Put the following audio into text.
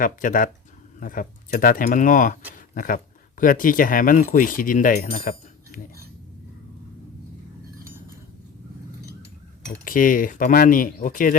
ครับจะดัดนะครับ จะดัดให้มันงอนะครับ เพื่อที่จะให้มันคุยขี้ดินได้นะครับนี่ โอเค ประมาณนี้โอเค.